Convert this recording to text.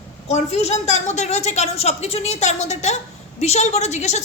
Confusion তার মধ্যে রয়েছে, কারণ সব কিছু নিয়ে তার মধ্যে একটা বিশাল বড় জিজ্ঞাসা।